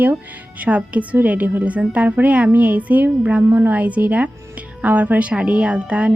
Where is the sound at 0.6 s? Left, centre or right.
Centre.